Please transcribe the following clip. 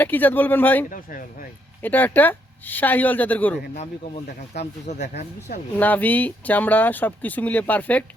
কি জাত বলবেন ভাই? এটাও শাহিওয়াল ভাই। এটা একটা শাহিওয়াল জাতের গরু। দেখেন নাভি কম্বল দেখান, চামচুচা দেখান, বিশাল গরু। নাভি চামড়া সবকিছু মিলিয়ে পারফেক্ট।